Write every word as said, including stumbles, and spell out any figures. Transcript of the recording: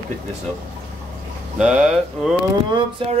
Pick this up. No. Oops, sorry.